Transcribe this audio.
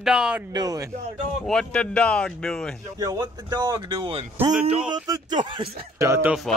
Dog doing? What the dog doing? Yo, what the dog doing? The dog. The dog. Shut the fuck.